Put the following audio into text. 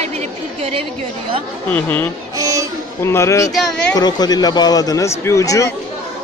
Biri pil görevi görüyor. Hı hı. Bunları Vida ve krokodille bağladınız. Bir ucu Evet.